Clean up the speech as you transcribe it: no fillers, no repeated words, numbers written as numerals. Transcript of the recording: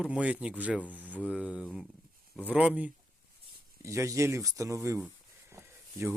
Маятник вже в рамі. Я еле встановив його.